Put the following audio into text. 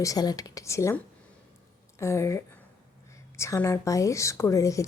Salad কেটেছিলাম আর ছানার পায়েস করে রেখেছি।